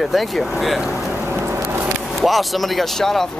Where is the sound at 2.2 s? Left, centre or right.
Centre.